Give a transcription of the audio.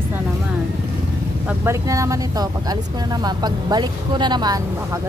Na naman. Pagbalik na naman ito, pag alis ko na naman, pagbalik ko na naman, baka.